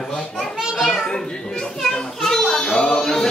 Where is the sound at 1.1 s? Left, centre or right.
Centre.